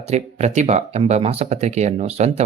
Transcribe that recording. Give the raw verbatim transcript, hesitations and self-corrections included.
ಪ್ರತಿಭಾ ಎಂಬ ಮಾಸಪತ್ರಿಕೆಯನ್ನು ಸ್ವಂತ.